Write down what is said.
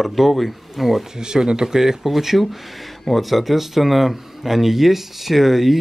Бордовый. Вот, сегодня только я их получил. Вот, соответственно, они есть. И